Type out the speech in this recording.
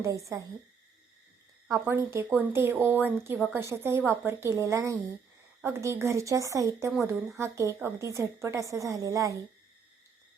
द्यायचा आहे. आपण इथे कोणतेही ओव्हन किंवा कशाचाही वापर केलेला नाही. अगदी घरच्याच साहित्यामधून हा केक अगदी झटपट असा झालेला आहे.